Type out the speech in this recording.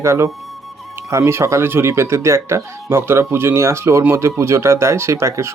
গেল। আমি সকালে ঝুড়ি পেতে দিয়ে একটা ভক্তরা পুজো নিয়ে আসলো, ওর মধ্যে পুজোটা দেয়, সেই প্যাকেট।